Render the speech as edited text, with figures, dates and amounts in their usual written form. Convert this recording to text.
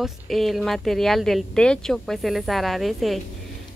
El material del techo, pues se les agradece.